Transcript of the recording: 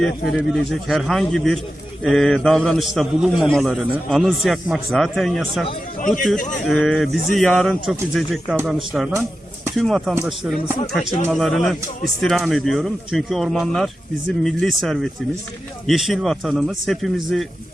Verebilecek herhangi bir davranışta bulunmamalarını, anız yakmak zaten yasak. Bu tür bizi yarın çok üzecek davranışlardan tüm vatandaşlarımızın kaçınmalarını istirham ediyorum. Çünkü ormanlar bizim milli servetimiz, yeşil vatanımız, hepimizi